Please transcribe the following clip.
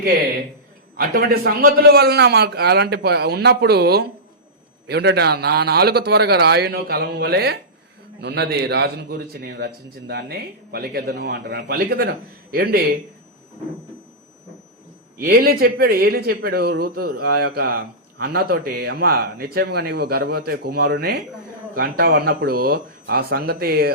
అటువంటి సంగతుల వలన మాకు అలాంటి ఉన్నప్పుడు ఏమిటంటే, నా నాలుక త్వరగా రాయును కలము వలె నున్నది, రాజును గురించి నేను రచించిన దాన్ని పలికెదను అంటున్నాను. పలికెదను ఏంటి? ఏలీ చెప్పాడు రూతు ఆ యొక్క అన్నతోటి, అమ్మ నిశ్చయంగా నీవు గర్భవతి కుమారుని కంటావు అన్నప్పుడు ఆ సంగతి.